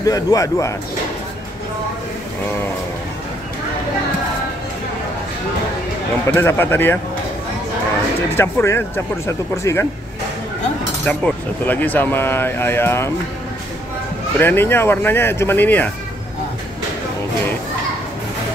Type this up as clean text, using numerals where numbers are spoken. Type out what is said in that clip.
Dua, dua. Oh. Yang pedas apa tadi ya? Oh, dicampur ya, campur satu porsi kan? Campur. Satu lagi sama ayam. Biryaninya warnanya cuman ini ya? Oke.